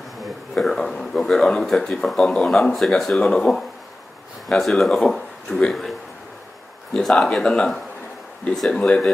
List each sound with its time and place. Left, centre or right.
0.2 s speech: centre